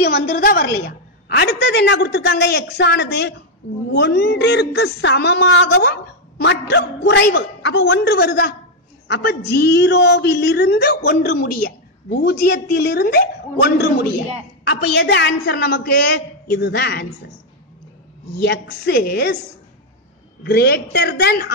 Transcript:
வந்துருதா வரலையா? அடுத்தது என்ன கொடுத்திருக்காங்க? எக்ஸ் ஆனது ஒன்றிற்கு சமமாகவும் மற்றும் குறைவு. அப்ப ஒன்று வருதா? அப்ப ஜீரோவிலிருந்து ஒன்று முடிய, பூஜ்ஜியத்திலிருந்து ஒன்று முடிய. அப்ப எது ஆன்சர் நமக்கு? இதுதான் answer. X is greater than.